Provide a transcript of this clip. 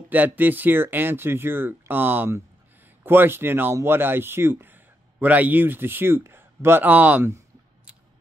That this here answers your question on what I shoot, what I use to shoot. But